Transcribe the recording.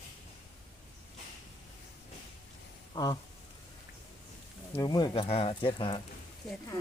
เอา นิ้วมือก็5 7 5 75